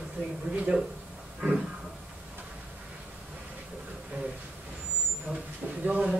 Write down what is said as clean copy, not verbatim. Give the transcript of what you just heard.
저기 물리적 규정을.